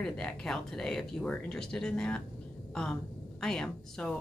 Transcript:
That CAL today, if you were interested in that. I am, so.